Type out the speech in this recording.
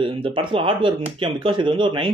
இந்த படத்தில் art work முக்கியம். Because இது வந்து ஒரு